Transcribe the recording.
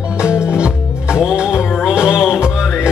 Oh, roll on, buddy.